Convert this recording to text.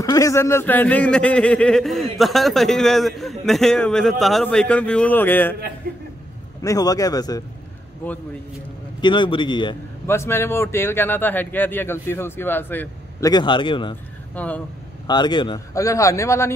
Misunderstanding नहीं ताहिर भाई, वैसे नहीं, वैसे ताहिर भाई कंफ्यूज हो गए हैं। नहीं हुआ क्या वैसे? बहुत बुरी की है। किन्होंने बुरी की है? बस मैंने वो टेल कहना था, हेड कह दिया गलती से, उसकी वजह से। लेकिन हार गए हो ना? हाँ। हार गए हो ना? अगर हारने वाला नहीं।